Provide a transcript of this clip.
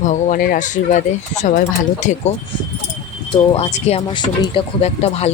ভগবানের আশীর্বাদে সবাই ভালো থেকো। তো আজকে আমার শরীরটা খুব একটা ভালো।